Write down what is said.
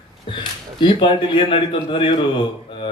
ಈ ಪಾರ್ಟಿಲಿ ಏನ್ ನಡೀತು ಅಂತಂದ್ರೆ, ಇವರು.